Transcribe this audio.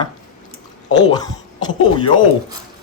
Oh, yo.